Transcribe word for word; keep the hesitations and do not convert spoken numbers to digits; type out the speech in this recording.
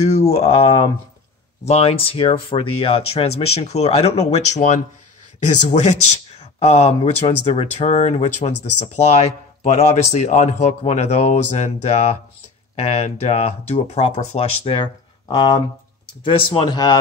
Two um, lines here for the uh, transmission cooler. I don't know which one is which, um, which one's the return, which one's the supply, but obviously unhook one of those and, uh, and uh, do a proper flush there. Um, this one has